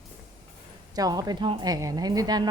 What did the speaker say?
จองก็เป็นห้องแอร์นะนี่ด้านนอก